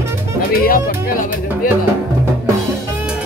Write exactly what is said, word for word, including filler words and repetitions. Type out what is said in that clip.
Está vigilando aquel a ver si empieza.